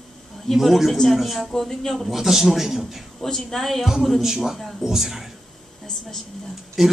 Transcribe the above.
힘으로 되지 아니하고 능력으로 되지 私の霊によって 오직 나의 영으로 万軍の主は 되느니라 仰せられる。 말씀하십니다.